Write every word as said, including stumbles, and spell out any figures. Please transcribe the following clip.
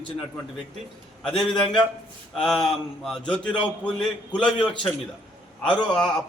వ్యక్తి. అదేవిధంగా ఆ, జ్యోతిరావు పూలే కుల వివక్ష మీద ఆరో.